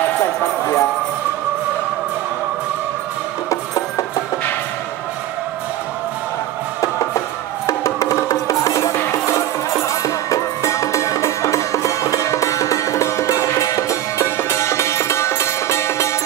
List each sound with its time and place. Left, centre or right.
0.4 s music: left
6.8 s music: left